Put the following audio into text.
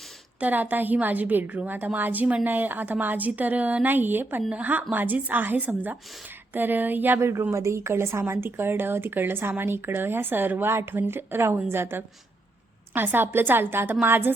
तर आता ही माझी बेडरूम. आता माझी म्हणणं आहे, आता माझी तर नाही आहे, पण हां, माझीच आहे समजा. तर या बेडरूममध्ये इकडलं सामान तिकडं, तिकडलं सामान इकडं, ह्या सर्व आठवणी राहून जातात. असं आपलं चालतं. आता माझं.